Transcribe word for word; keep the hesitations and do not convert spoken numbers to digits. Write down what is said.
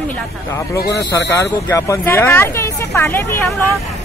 मिला था। तो आप लोगों ने सरकार को ज्ञापन दिया? सरकार के इससे पहले भी हम लोग।